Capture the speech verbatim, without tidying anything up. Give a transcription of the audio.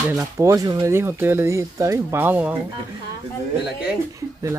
De la Pocio me dijo, entonces yo le dije, está bien, vamos, vamos. ¿De la qué? De la